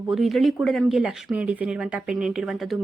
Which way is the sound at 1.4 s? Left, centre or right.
Right.